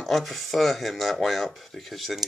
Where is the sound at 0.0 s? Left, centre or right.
Centre.